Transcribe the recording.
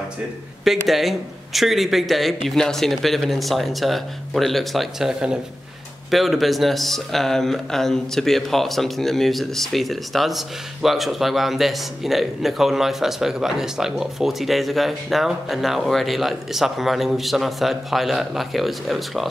Big day, truly big day. You've now seen a bit of an insight into what it looks like to kind of build a business and to be a part of something that moves at the speed that it does. Workshops by WOW, and this, you know, Nicole and I first spoke about this like, what, 40 days ago now? And now already like it's up and running. We've just done our third pilot, like it was class.